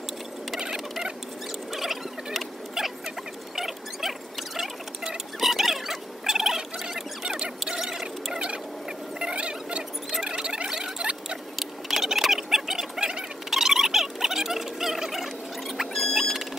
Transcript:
(no speech)